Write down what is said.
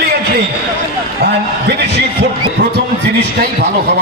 And বিদেশি football প্রথম জিনিসটাই ভালো হওয়া।